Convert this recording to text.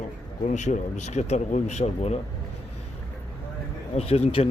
Konuşuyorlar. Bisikletleri koymuşlar böyle. Herkesin kendi.